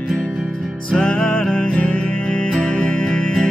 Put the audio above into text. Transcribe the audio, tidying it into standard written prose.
사랑해.